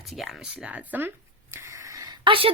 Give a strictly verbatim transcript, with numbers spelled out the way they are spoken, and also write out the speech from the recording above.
Gelmesi lazım. Aşağıda.